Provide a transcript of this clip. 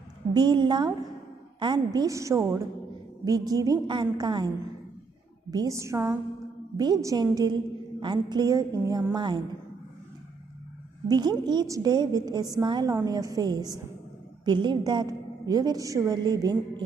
Be loud and be sure, be giving and kind. Be strong, be gentle and clear in your mind. Begin each day with a smile on your face. Believe that you will surely win.